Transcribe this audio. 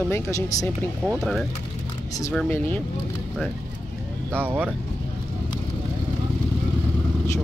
Também que a gente sempre encontra, né? Esses vermelhinhos, né? Da hora. Deixa eu